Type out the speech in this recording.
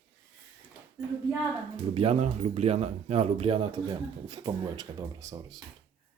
Lubiana. Lubiana? Lubliana. A, Lubliana to wiem. Pomyłeczka, dobra, sorry, sorry.